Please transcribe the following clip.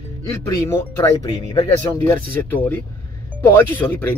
Il primo tra i primi, perché sono diversi settori. Poi ci sono i premi.